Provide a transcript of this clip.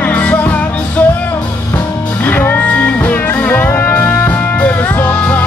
Inside yourself, you don't see what you want. Baby, sometimes.